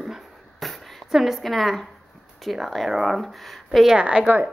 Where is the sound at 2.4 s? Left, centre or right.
Centre.